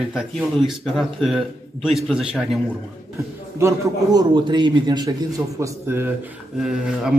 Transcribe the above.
El a expirat 12 ani în urmă. Doar procurorul, o treime din ședință au fost, am